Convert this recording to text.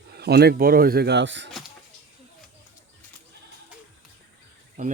অনেক বড় হয়েছে গাছ।